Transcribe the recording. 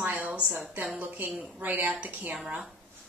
Smiles of them looking right at the camera.